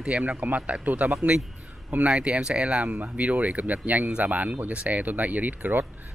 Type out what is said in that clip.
Thì em đang có mặt tại Toyota Bắc Ninh. Hôm nay thì em sẽ làm video để cập nhật nhanh giá bán của chiếc xe Toyota Yaris Cross.